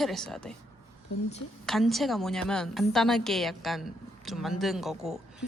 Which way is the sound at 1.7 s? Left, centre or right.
Centre.